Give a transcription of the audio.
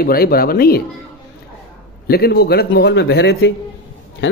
बुराई बराबर नहीं है, लेकिन वो गलत माहौल में बह रहे थे, है।